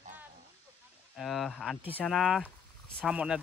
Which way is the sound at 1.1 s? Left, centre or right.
Centre.